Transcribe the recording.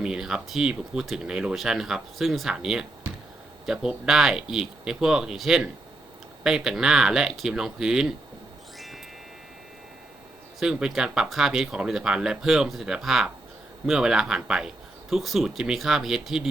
มีนะครับที่ผมพูดถึงในโลชั่นนะครับ ซึ่งสารนี้ จะพบได้อีกในพวกอย่างเช่น แป้งแต่งหน้าและครีมรองพื้น ซึ่งเป็นการปรับค่า pH ของผลิตภัณฑ์และเพิ่มเสถียรภาพเมื่อเวลาผ่านไป ทุกสูตรจะมีค่า pH ที่ดี